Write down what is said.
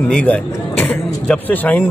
नहीं गए। जब से शाहीन।